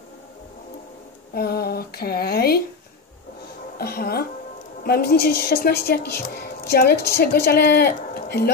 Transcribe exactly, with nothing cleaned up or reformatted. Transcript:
Okej. Aha. Mam zniszczyć szesnaście jakichś działek czy czegoś, ale... Hello?